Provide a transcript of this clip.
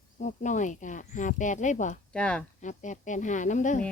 งบหน่อยกะ58เลยบ่ จ้า 5885น้ำเด้อ